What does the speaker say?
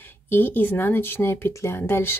и изнаночная петля. Дальше.